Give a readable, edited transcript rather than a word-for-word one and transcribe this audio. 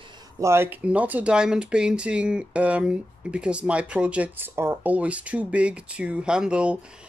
Like, not a diamond painting, because my projects are always too big to handle.